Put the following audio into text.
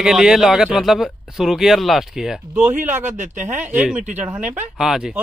के लिए लागत मतलब शुरू की और लास्ट की है, दो ही लागत देते हैं, एक मिट्टी चढ़ाने पे। हाँ जी। और।